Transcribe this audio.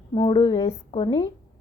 మూడు వేసుకొని.